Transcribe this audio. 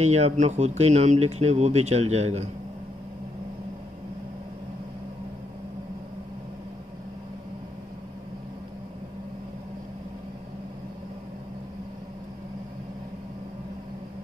या अपना खुद का ही नाम लिख लें, वो भी चल जाएगा।